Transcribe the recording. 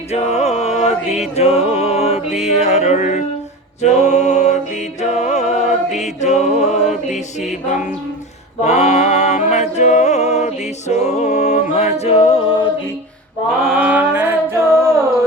ஜோதி ஜோதி அருள் ஜோதி ஜோதி ஜோதி சிவம் வாம ஜோதி சோம ஜோதி வான.